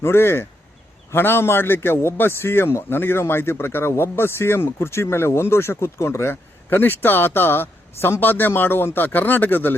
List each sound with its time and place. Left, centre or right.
0.0 s a man's voice: left